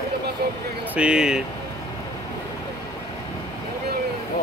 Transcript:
Sí.